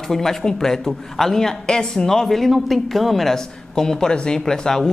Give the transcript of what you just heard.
Mais completo. A linha S9 ele não tem câmeras, como por exemplo essa